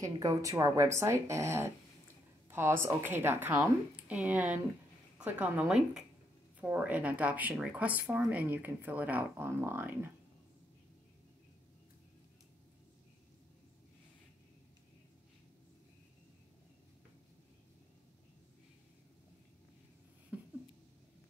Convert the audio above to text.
You can go to our website at pawsok.com and click on the link for an adoption request form, and you can fill it out online.